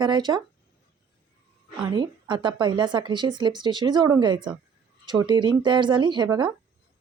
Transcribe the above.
करायच्या आणि आता पहिल्या साखळीशी स्लिप स्टिचनी जोडून घ्यायचं. छोटी रिंग तयार झाली, हे बघा.